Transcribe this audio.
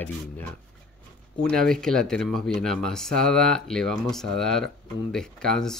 Harina. Una vez que la tenemos bien amasada, le vamos a dar un descanso.